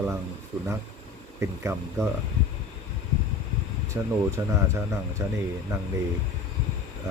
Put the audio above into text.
ลังสุนัขเป็นกรรมก็ ชโนชนาชนังชเนนังเน